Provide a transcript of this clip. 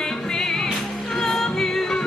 Make me love you.